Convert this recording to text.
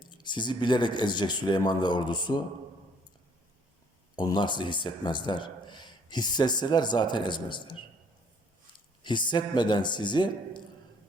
Sizi bilerek ezecek Süleyman ve ordusu. Onlar sizi hissetmezler. Hissetseler zaten ezmezler. Hissetmeden sizi.